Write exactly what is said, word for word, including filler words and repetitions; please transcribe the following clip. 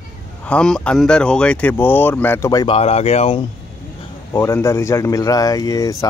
हम अंदर हो गए थे बोर, मैं तो भाई बाहर आ गया हूँ और अंदर रिजल्ट मिल रहा है। ये।